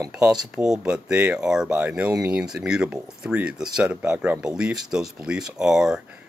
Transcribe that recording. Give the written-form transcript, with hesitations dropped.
Compossible, but they are by no means immutable. 3. The set of background beliefs. Those beliefs are